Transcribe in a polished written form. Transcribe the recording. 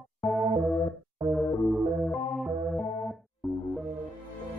(no speech)